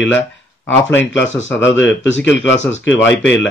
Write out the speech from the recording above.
Offline classes, அதாவது physical கிளாஸஸ்க்கு வாய்ப்பே இல்லை.